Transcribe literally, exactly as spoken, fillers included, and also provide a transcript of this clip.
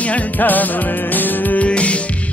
అంటానులే.